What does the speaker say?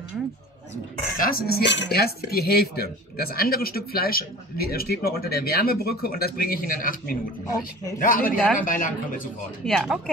Das ist jetzt erst die Hälfte. Das andere Stück Fleisch steht noch unter der Wärmebrücke und das bringe ich Ihnen in 8 Minuten gleich. Okay, ja, aber die anderen Beilagen kommen jetzt sofort. Ja, okay.